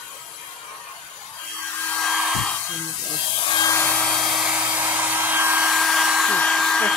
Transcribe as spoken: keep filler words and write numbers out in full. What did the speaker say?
There you go.